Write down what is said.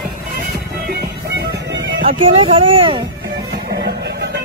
अकेले खड़े हैं।